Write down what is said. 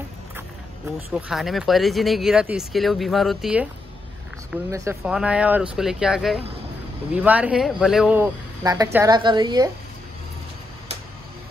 वो उसको खाने में परहेज ही नहीं गिरा थी, इसके लिए वो बीमार होती है। स्कूल में से फोन आया और उसको लेके आ गए। वो बीमार है, भले वो नाटक चारा कर रही है।